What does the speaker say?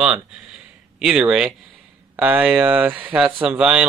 Fun. Either way, I got some vinyl.